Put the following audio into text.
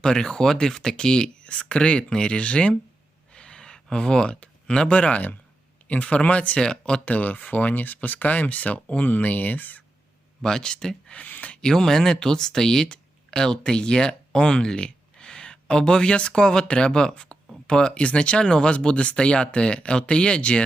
Переходить в такий скритний режим. Вот. Набираємо. Інформація о телефоні, спускаємося униз. Бачите? І у мене тут стоїть LTE Only. Обов'язково треба, изначально у вас буде стояти LTE.